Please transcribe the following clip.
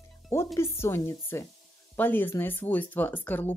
От бессонницы. Полезные свойства скорлупы.